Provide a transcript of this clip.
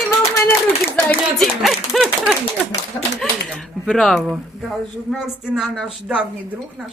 Бо в мене руки зайняті. Приємно, дуже приємно. Браво! Да, журнал «Стіна» наш давній друг, наш.